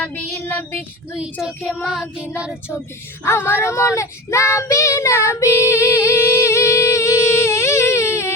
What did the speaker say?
নবী নবী, দুই চোখে মদিনার ছবি, আমার মনে নবী নবী।